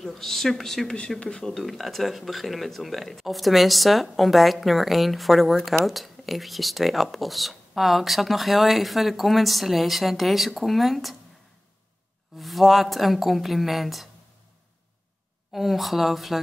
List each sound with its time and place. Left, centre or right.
0.0 s speech: centre
0.8 s speech: centre
12.4 s speech: centre
15.5 s speech: centre